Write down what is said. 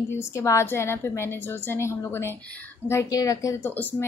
उसके बाद जो है ना फिर मैंने जो चने हम लोगों ने घर के लिए रखे थे तो उसमें।